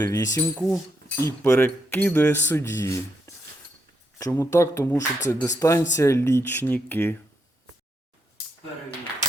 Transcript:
Вісімку і перекидує судді. Чому так? Тому що це дистанція лічники. Перевір.